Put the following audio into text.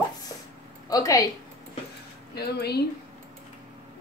Okay.